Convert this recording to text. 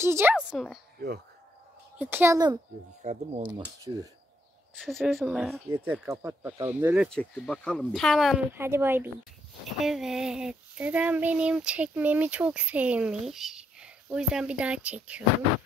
Yıkayacağız mı? Yok. Yıkayalım. Yok, yıkadım olmaz, çürür. Çürür mü? Yeter, kapat bakalım. Neler çekti bakalım bir. Tamam, hadi bay bay. Evet, dedem benim çekmemi çok sevmiş. O yüzden bir daha çekiyorum.